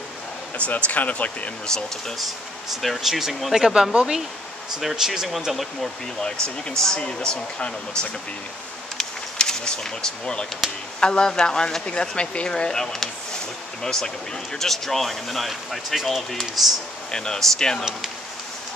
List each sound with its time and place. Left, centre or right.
0.6 s speech: left
1.7 s speech: centre
2.7 s speech: centre
3.6 s speech: centre
6.8 s speech: centre
8.9 s a sound: centre
10.6 s speech: centre
11.0 s speech: centre